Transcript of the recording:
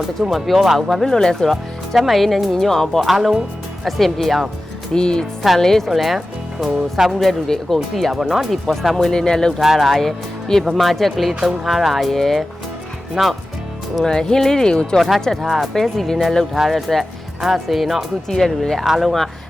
တချို့မပြောပါဘူး။ဘာဖြစ်လို့လဲဆိုတော့ကျန်းမာရေးနဲ့ညီညွတ်အောင်ပေါ့အားလုံးအဆင်ပြေအောင်ဒီဆန်လေးဆိုလဲဟိုစားဘူးတဲ့လူတွေအကုန်သိတာပေါ့နော်ဒီပေါ်ဆန်းမွေးလေးနဲ့လှုပ်ထားတာရယ်ပြီးဗမာချက်ကလေးသုံးထားတာရယ်နောက်ဟင်းလေးတွေကိုကြော်ထားချက်ထားပဲစီလေးနဲ့လှုပ်ထားတဲ့အတွက်အဲဆိုရင်တော့အခုကြည့်တဲ့လူတွေလည်းအားလုံးက။